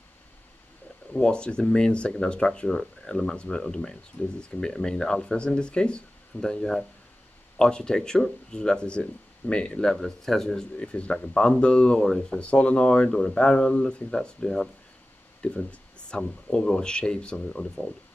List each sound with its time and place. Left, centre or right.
1.1 s speech: centre
9.9 s speech: centre
10.8 s speech: centre
15.4 s speech: left